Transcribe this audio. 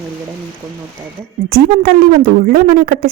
ಮೇಲ್ಗಡೆ ನಿಂತ್ಕೊಂಡು ನೋಡ್ತಾ ಇದ್ದೆ. ಜೀವನದಲ್ಲಿ ಒಂದು ಒಳ್ಳೆ ಮನೆ.